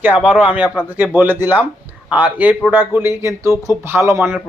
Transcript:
আবারও আমি আপনাদেরকে বলে দিলাম। আর এই প্রোডাক্টগুলি কিন্তু খুব ভালো মানের।